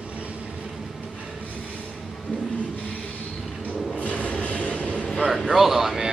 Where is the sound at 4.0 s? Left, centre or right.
Left.